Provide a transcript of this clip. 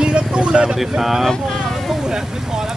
สวัสดีครับ ตู้เลยไม่พอแล้ว